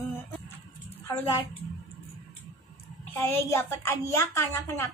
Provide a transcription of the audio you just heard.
Halo guys, saya dapat hadiah karena kenapa?